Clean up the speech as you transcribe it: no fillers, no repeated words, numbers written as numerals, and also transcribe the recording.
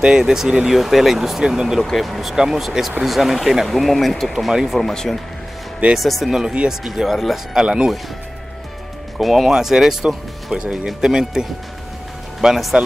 Es decir, el IoT de la industria, en donde lo que buscamos es precisamente en algún momento tomar información de estas tecnologías y llevarlas a la nube. ¿Cómo vamos a hacer esto? Pues evidentemente van a estar